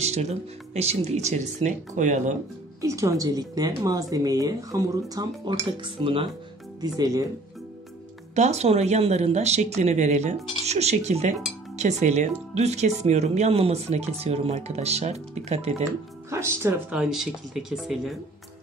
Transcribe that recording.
Karıştırdım ve şimdi içerisine koyalım. İlk öncelikle malzemeyi hamurun tam orta kısmına dizelim. Daha sonra yanlarında şeklini verelim. Şu şekilde keselim. Düz kesmiyorum, yanlamasına kesiyorum arkadaşlar. Dikkat edin. Karşı tarafta aynı şekilde keselim.